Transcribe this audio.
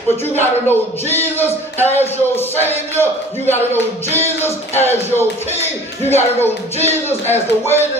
But you got to know Jesus as your Savior. You got to know Jesus as your King. You got to know Jesus as the way, the